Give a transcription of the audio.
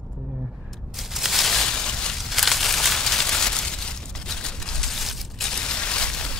There.